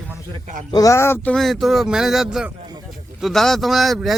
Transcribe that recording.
তো দাদা তুমি তো ম্যানেজার, তো দাদা তোমার।